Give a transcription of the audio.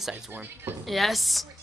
Side's warm. Yes.